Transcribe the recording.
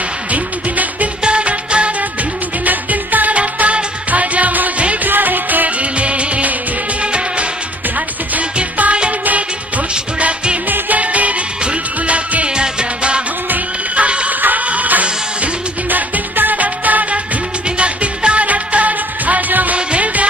दिन दिन दिन तारा तारा, दिन दिन दिन तारा तारा, आजा मुझे प्यार कर ले। प्यार से छनके पायल मेरी, होश उड़ा के ले गए तेरी, खुल खुला के आजा बाहों में। दिन दिन दिन तारा तारा, दिन दिन दिन तारा तारा, आजा मुझे।